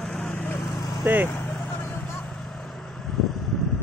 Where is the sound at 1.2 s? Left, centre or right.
Left.